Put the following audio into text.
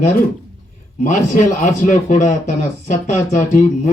గారు మార్షల్ ఆర్ట్స్లో కూడా తన సత్తా చాటి.